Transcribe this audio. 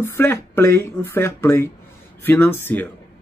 Fair play financeiro.